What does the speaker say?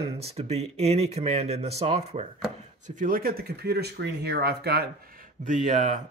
To be any command in the software. So if you look at the computer screen here, I've got the